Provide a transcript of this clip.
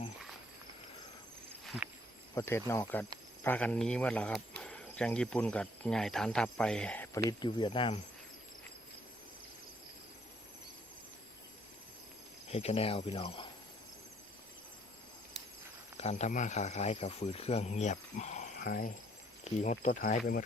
ประเทศนอกก็พากันหนีหมดแล้วครับ จั่งญี่ปุ่นก็ย้ายฐานทัพไปผลิตอยู่เวียดนาม เฮ็ดจั่งใดเอาพี่น้อง การทำมาค้าขายก็ฝืดเคืองเงียบหาย ขี้หดตดหายไปหมด